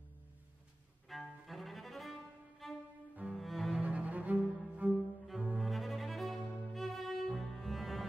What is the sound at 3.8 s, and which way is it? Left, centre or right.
Cello, right.